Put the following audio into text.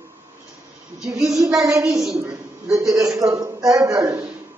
Du visible à l'invisible, le télescope Hubble.